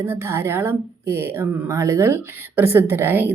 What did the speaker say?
ധാരാളം ആളുകൾ പ്രസിദ്ധരായ.